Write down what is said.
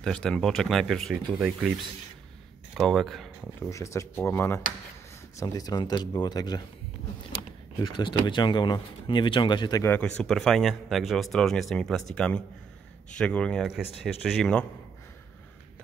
Też ten boczek najpierw, czyli tutaj klips, kołek, no tu już jest też połamane. Z tamtej strony też było, także już ktoś to wyciągał. No nie wyciąga się tego jakoś super fajnie, także ostrożnie z tymi plastikami, szczególnie jak jest jeszcze zimno.